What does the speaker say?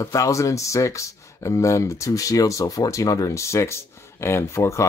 1006, and then the 2 shields, so 1406, and 4 cost.